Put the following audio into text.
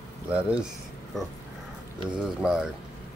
Lettuce. This is my